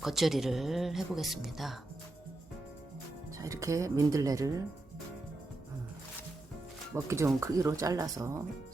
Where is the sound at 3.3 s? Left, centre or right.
Centre.